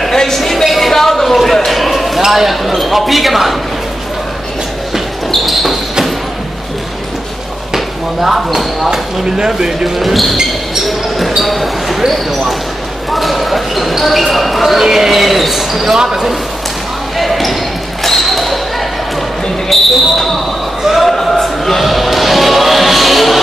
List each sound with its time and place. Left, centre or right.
0.0 s a sound: centre
2.2 s speech: centre
4.9 s basketball bounce: centre
7.7 s speech: centre
9.4 s speech: right
9.9 s speech: centre
10.9 s basketball bounce: centre
13.1 s speech: centre
15.9 s speech: centre
17.2 s basketball bounce: centre
19.7 s speech: centre
20.8 s basketball bounce: centre
21.1 s a sound: centre
21.7 s music: centre